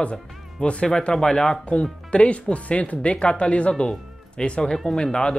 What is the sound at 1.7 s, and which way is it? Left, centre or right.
Speech, left.